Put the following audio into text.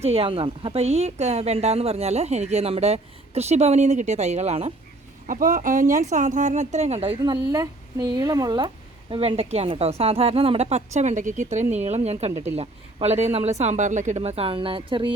ചെയ്യാവുന്നതാണ്. അപ്പോൾ ഈ വെണ്ട എന്ന് പറഞ്ഞാൽ എനിക്ക് നമ്മുടെ കൃഷിഭവനിൽ നിന്ന് കിട്ടിയ തൈകളാണ്. അപ്പോൾ ഞാൻ സാധാരണ ഇത്രയും കണ്ടോ, ഇത് നല്ല നീളമുള്ള വെണ്ടയ്ക്കയാണ് കേട്ടോ. സാധാരണ നമ്മുടെ പച്ച വെണ്ടയ്ക്കയ്ക്ക് ഇത്രയും നീളം ഞാൻ കണ്ടിട്ടില്ല. വളരെ നമ്മൾ സാമ്പാറിലൊക്കെ ഇടുമ്പോൾ കാണുന്ന ചെറിയ